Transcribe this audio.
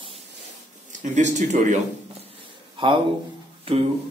In this tutorial, how to